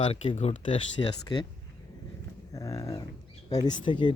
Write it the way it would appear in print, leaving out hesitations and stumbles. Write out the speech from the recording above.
পার্কে ঘুরতে আসছি আজকে। প্যারিস থেকে।